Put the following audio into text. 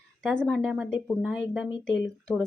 त्याच भांड्यामध्ये पुन्हा एकदा मी तेल थोडंसं.